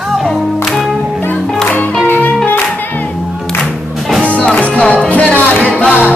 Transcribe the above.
This song is called Can I Get By?